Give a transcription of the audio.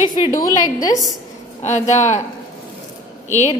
If we do like this, the air